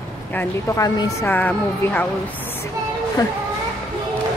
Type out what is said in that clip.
Yan, dito kami sa movie house.